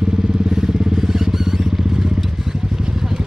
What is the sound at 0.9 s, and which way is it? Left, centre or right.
Vehicle, centre.